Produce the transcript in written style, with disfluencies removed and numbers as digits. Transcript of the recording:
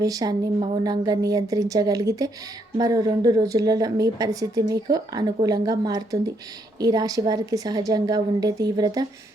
ఆవేశాన్ని మౌనంగా నియంత్రించగలిగితే మరో 2 రోజులలో మీ పరిస్థితి మీకు అనుకూలంగా మారుతుంది. ఈ రాశి వారికి సహజంగా ఉండే తీవ్రత.